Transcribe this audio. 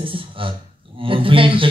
А, мы выехали.